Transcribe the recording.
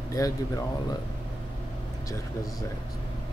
They'll give it all up just because of sex.